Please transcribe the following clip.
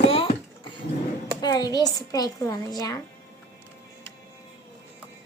Böyle bir sprey kullanacağım.